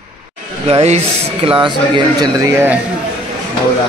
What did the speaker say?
Guys class में game चल रही है और।